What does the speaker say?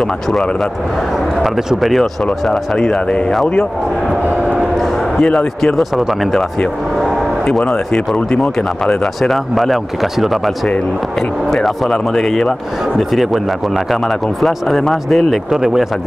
Más chulo, la verdad. Parte superior solo está la salida de audio y el lado izquierdo está totalmente vacío. Y bueno, decir por último que en la parte trasera, ¿vale? Aunque casi lo tapa el pedazo de alarmote que lleva, decir que cuenta con la cámara con flash, además del lector de huellas.